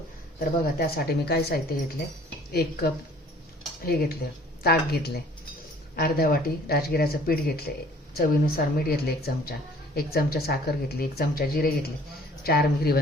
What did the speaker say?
तर बघा, त्यासाठी मी काय साहित्य घेतले. 1 कप हे घेतले, ताक घेतले, अर्धा वाटी राजगिऱ्याचं पीठ घेतले, चवीनुसार मीठ घेतले 1 चमचा, 1 चमचा साखर घेतली, 1 चमचा जिरे घेतले, 4 हिरव्या.